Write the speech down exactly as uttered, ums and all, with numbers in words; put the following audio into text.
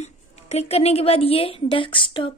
Click करने के बाद ये डेस्कटॉप।